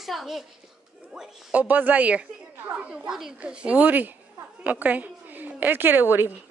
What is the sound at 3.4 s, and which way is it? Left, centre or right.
Speech, right.